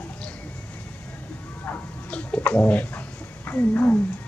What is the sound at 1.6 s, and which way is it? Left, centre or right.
Bird, centre.